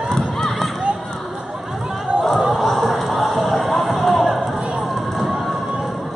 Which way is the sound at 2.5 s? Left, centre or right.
Centre.